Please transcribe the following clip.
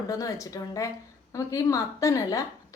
കൊണ്ടുവന്ന് വെച്ചിട്ടുണ്ട്. നമുക്ക് ഈ മത്തനില.